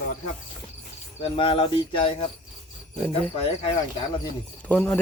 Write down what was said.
อดครับ เพื่อนมาเราดีใจครับ กลับไปให้ใครล้างจานเราที่นี่ ทนเอา